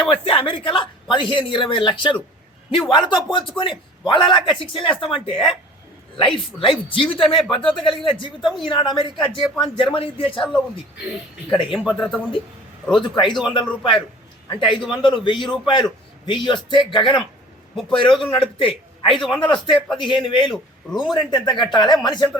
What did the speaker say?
వస్తే అమెరికాలో 15-20 లక్షలు. నీవు వాళ్ళతో పోల్చుకొని వాళ్ళలాగా శిక్షలు వేస్తామంటే లైఫ్ జీవితమే భద్రత కలిగిన జీవితం ఈనాడు అమెరికా, జపాన్, జర్మనీ దేశాల్లో ఉంది. ఇక్కడ ఏం భద్రత ఉంది? రోజుకు 500 రూపాయలు అంటే 500, 1000 రూపాయలు, 1000 వస్తే గగనం. 30 రోజులు నడిపితే 500 వస్తే 15,000. రూము రెంట్ ఎంత కట్టాలి, మనిషి ఎంత?